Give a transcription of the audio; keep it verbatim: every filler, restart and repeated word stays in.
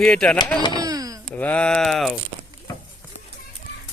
এটা না? ওয়াও।